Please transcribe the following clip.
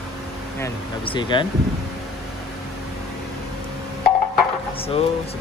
Kan, dah bersihkan. So.